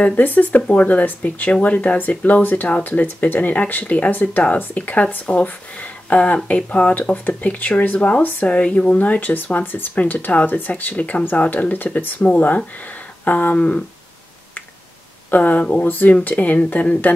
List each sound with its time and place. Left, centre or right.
0.0 s speech: left
12.3 s speech: left
15.3 s speech: left